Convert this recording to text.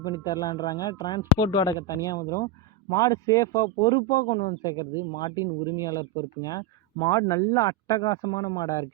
பண்ணி தரலான்றாங்க. டிரான்ஸ்போர்ட் வாடகை தனியாக வந்துடும். மாடு சேஃபாக பொறுப்பாக கொண்டு வந்து சேர்க்கறது மாட்டின் உரிமையாளர் பொறுப்புங்க. மாடு நல்ல அட்டகாசமான மாடாக இருக்குது.